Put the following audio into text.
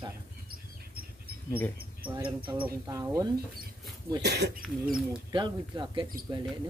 Nggih. Bareng 3 tahun wis duwe modal, wis lagi dibalekne.